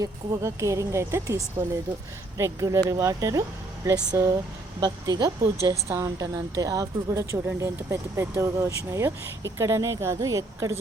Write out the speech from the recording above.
ఎక్కువగా కేరింగ్ అయితే తీసుకోలేదు. Regular water plus భక్తిగా పూజ చేస్తూ ఉంటాను అంతే. ఆకులు కూడా చూడండి ఎంత పెద్ద పెద్దగా వచ్చినాయో. ఇక్కడనే కాదు ఎక్కడ.